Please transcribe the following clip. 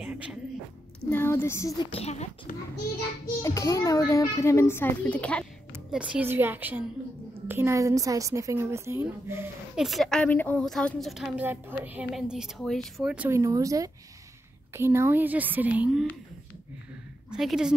Reaction. Now this is the cat. Okay, now we're gonna put him inside for the cat. Let's see his reaction. Okay, now he's inside sniffing everything. It's, I mean, oh, thousands of times I put him in these toys for it so he knows it. Okay, now he's just sitting. It's like he doesn't.